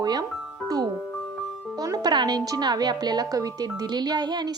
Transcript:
Poem 2. दोन प्राण्यांची नावे आपल्याला कवितेत दिलेली आहे आणि.